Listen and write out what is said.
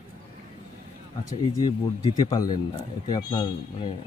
আচ্ছা, এই যে ভোট দিতে পারলেন না, এতে আপনার মানে